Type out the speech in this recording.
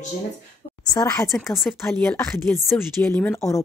صراحة كان صيفطها ليا الأخ ديال الزوج ديالي من أوروبا.